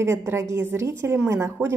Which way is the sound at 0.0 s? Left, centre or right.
Right.